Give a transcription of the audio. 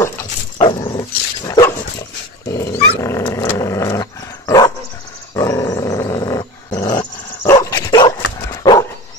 (no speech)